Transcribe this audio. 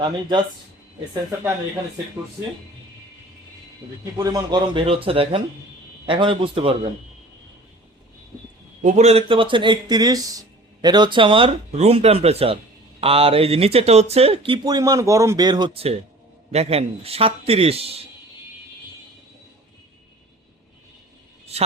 আমি জাস্ট এই সেন্সরটা আমি এখানে সেট করছি, কি পরিমাণ গরম বের হচ্ছে দেখেন, এখনই বুঝতে পারবেন। উপরে দেখতে পাচ্ছেন 31, এটা হচ্ছে আমার রুম টেম্পারেচার। আর এই যে নিচেটা হচ্ছে কি পরিমাণ গরম বের হচ্ছে দেখেন, 37।